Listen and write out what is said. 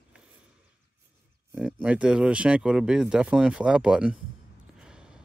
Right there's where the shank would be. Definitely a flat button.